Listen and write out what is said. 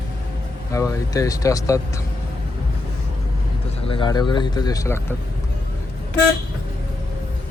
हा बघा, इथे एसट्या असतात. इथं सगळ्या गाड्या वगैरे इथेच एसट्या लागतात.